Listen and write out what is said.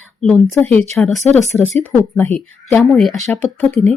लोणचं हे छान असं रसरशीत होत नाही. त्यामुळे अशा पद्धतीने.